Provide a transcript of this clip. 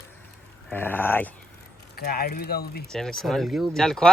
हाय. काय आडवी का उभी? चल खोल. चल खोल.